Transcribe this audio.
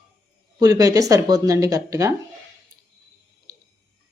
పులుపు అయితే సరిపోతుందండి కరెక్ట్గా.